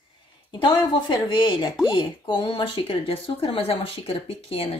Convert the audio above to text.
Então, eu vou ferver ele aqui com uma xícara de açúcar, mas é uma xícara pequena,